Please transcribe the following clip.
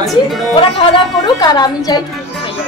ওরা খাওয়া দাওয়া করুক আর আমি যাই।